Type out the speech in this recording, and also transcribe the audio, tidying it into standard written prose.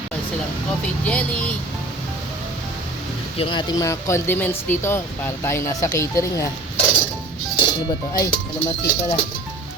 Meron silang coffee jelly. At yung ating mga condiments dito, para tayo nasa catering ha. Ano ba to? Ay, kalamansi pala.